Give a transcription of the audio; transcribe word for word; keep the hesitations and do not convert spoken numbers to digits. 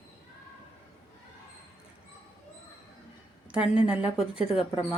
தண்ணி நல்லா கொதித்ததுக்கப்புறமா.